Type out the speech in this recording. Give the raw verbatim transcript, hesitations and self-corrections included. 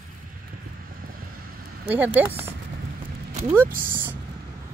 We have this. Whoops.